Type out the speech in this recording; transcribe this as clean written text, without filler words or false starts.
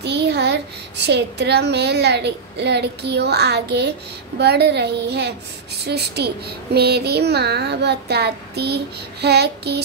हर क्षेत्र में लड़कियों आगे बढ़ रही है। सृष्टि, मेरी माँ बताती है कि।